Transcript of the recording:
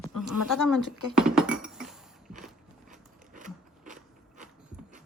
응, 엄마 짜장면 줄게.